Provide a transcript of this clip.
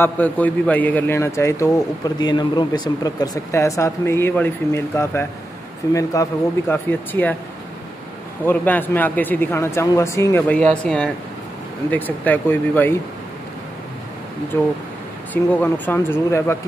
आप कोई भी भाई अगर लेना चाहे तो ऊपर दिए नंबरों पे संपर्क कर सकता है। साथ में ये वाली फीमेल काफ है, वो भी काफ़ी अच्छी है। और भैंस मैं आगे से दिखाना चाहूँगा, सींग है भाई ऐसे हैं, देख सकता है कोई भी भाई, जो सींगों का नुकसान ज़रूर है। बाकी।